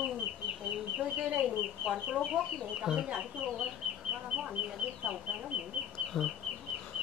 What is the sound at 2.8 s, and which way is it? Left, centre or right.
Speech, centre.